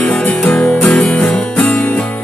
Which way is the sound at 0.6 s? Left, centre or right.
Left.